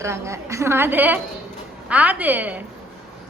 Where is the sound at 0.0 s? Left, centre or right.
Centre.